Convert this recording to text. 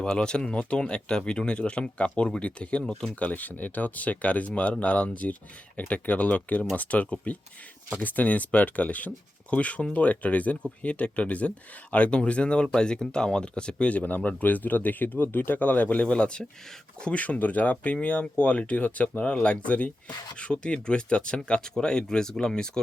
ভালো আছেন। নতুন একটা ভিডিও নিয়ে চলে আসলাম কাপড় বিডি থেকে, নতুন কালেকশন। এটা হচ্ছে কারিজমার নারাঞ্জির একটা ক্যাটালগের master copy, Pakistani inspired collection. খুবই সুন্দর একটা ডিজাইন, খুব হিট একটা ডিজাইন, আর একদম রিজনেবল প্রাইসে কিন্তু আমাদের কাছে পেয়ে যাবেন। আমরা ড্রেস দুটো দেখিয়ে দেবো, দুইটা কালার অ্যাভেলেবেল আছে, খুবই সুন্দর। যারা প্রিমিয়াম কোয়ালিটির হচ্ছে আপনারা লাক্সারি সুতি ড্রেস চাচ্ছেন কাজ করা, এই ড্রেসগুলো মিস।